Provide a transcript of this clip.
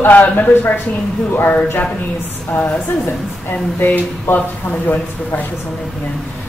Members of our team who are Japanese citizens, and they love to come and join us for practice when they can.